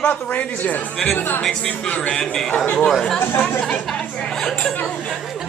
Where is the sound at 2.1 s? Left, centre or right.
Centre.